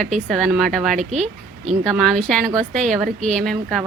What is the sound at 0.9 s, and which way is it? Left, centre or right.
Speech, right.